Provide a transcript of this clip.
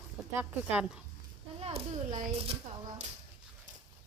บ่จักคือกัน นั่นแล้วดื้ออะไรอยากกินข้าวก็